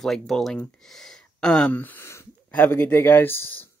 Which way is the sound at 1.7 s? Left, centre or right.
Left.